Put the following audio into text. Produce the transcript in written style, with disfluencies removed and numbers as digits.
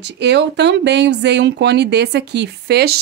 Eu também usei um cone desse aqui, fechado.